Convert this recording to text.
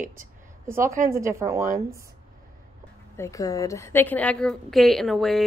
There's all kinds of different ones. They can aggregate in a way.